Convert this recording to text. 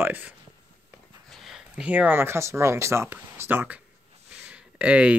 And here are my custom rolling stock. A